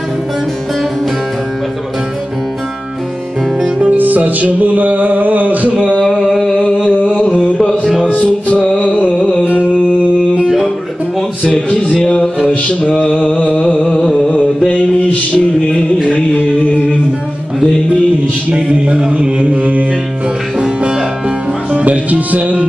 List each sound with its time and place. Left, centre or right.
3.9 s music: right
6.0 s a sound: centre
7.5 s music: centre
8.1 s music: left
11.5 s a sound: left
13.7 s a sound: left
14.7 s music: left
18.7 s mantra: right
21.7 s music: right